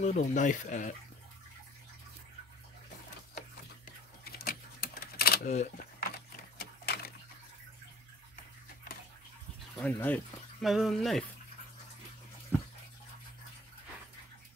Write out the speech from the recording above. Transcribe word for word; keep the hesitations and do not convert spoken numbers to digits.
Little knife at? Uh, my knife. My little knife.